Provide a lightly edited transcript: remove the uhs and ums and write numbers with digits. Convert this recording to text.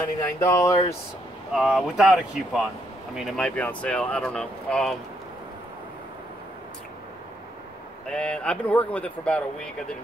$99 without a coupon. I mean, it might be on sale. I don't know. And I've been working with it for about a week. I did an